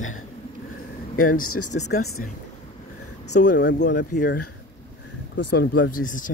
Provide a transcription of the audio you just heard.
And it's just disgusting. So anyway, I'm going up here, of course, on the Blood of Jesus.